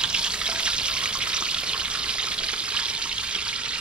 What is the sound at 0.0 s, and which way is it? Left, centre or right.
Water, right.